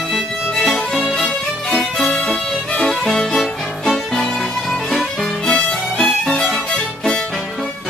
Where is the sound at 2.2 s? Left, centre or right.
Centre.